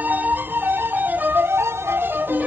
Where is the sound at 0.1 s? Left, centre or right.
Right.